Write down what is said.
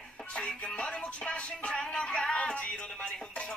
지금 머리 묶지 마 심장 너가. 엄지로는 많이 훔쳐.